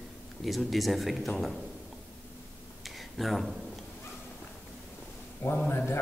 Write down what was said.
Les autres désinfectants là. نعم. وأما.